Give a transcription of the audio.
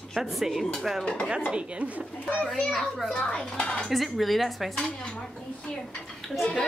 That's safe. That's vegan. Burning my throat. Is it really that spicy? It's good.